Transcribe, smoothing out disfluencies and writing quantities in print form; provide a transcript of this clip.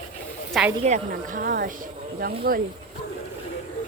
চারিদিকে দেখো না ঘাস, জঙ্গল।